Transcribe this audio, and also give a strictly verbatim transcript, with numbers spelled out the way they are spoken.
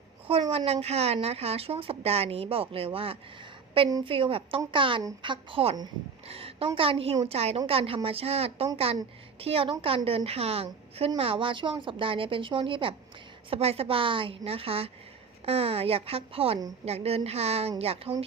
คนวันอังคารนะคะ ช่วงสัปดาห์นี้บอกเลยว่า เป็น feel แบบต้องการพักผ่อน ต้องการฮิวใจ ต้องการธรรมชาติ ต้องการเที่ยวต้องการเดินทางขึ้นมาว่าช่วงสัปดาห์นี้เป็นช่วงที่แบบสบายๆนะคะ อ่าอยากพักผ่อน อยากเดินทาง อยากท่อง